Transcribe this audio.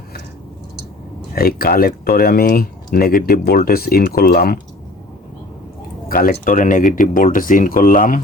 এই কালেক্টরে আমি negative voltage in করলাম, কালেক্টরে negative voltage in করলাম।